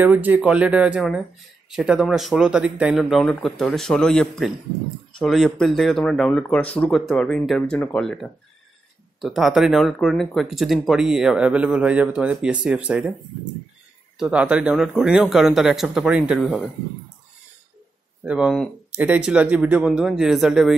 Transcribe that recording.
ইন্টারভিউর যে call letter আছে, মানে সেটা তোমরা 16 তারিখ ডাউনলোড করতে পারবে। 16ই এপ্রিল, 16ই এপ্রিল থেকে তোমরা ডাউনলোড করা শুরু করতে পারবে ইন্টারভিউর জন্য কল লেটার। তো তাড়াতাড়ি ডাউনলোড করে নিন, কিছুদিন পরেই অ্যাভেলেবেল হয়ে যাবে তোমাদের পিএসসি ওয়েবসাইটে। তো তাড়াতাড়ি ডাউনলোড করে নিও, কারণ তার এক সপ্তাহ পরে ইন্টারভিউ হবে। এবং এটাই ছিল আজকে ভিডিও বন্ধুগণ, যে রেজাল্টটা।